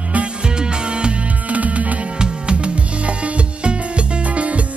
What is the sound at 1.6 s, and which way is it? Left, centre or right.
Music, right.